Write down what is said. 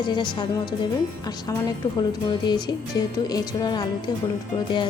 যে যা স্বাদ মতো দেবেন। আর সামান্য একটু হলুদ গুঁড়ো দিয়েছি, যেহেতু এঁচোড় আর আলুতে হলুদ গুঁড়ো দেওয়া।